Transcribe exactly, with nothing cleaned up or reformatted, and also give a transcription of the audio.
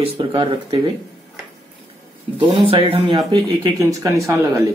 इस प्रकार रखते हुए दोनों साइड हम यहाँ पे एक एक इंच का निशान लगा लेते हैं।